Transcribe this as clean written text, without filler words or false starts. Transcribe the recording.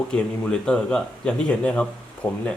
Game Emulator ก็อย่างที่เห็นเนี่ยครับ ผมเนี่ย